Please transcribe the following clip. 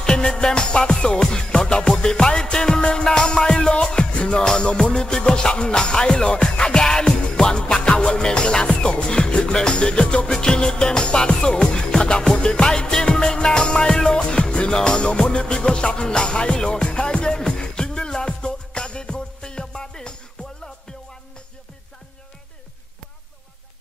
In it them fat so. Can't afford be fighting me now Milo. Me nah no money to go shopping na high low. Again, one pack of well make last go. It make the ghetto picking it them fat so. Can't afford be fighting me now Milo. Me nah no money to go shopping na high low. Again, drink the last go, 'cause it good for your body. Hold up your one if you fit and you're ready.